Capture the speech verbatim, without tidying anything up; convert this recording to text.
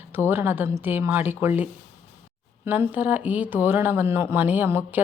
ತೋರಣದಂತೆ ಮಾಡಿಕೊಳ್ಳಿ. ನಂತರ ಈ ತೋರಣವನ್ನು ಮನೆಯ ಮುಖ್ಯ.